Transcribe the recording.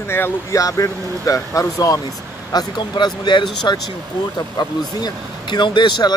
Chinelo e a bermuda para os homens. Assim como para as mulheres, o shortinho curto, a blusinha, que não deixa ela